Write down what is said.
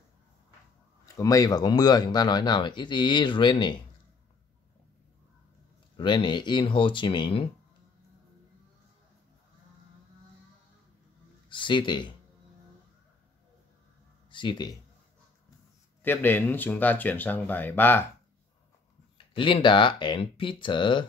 Có mây và có mưa, chúng ta nói nào? It is rainy. Rainy in Ho Chi Minh City. City. Tiếp đến chúng ta chuyển sang bài 3. Linda and Peter.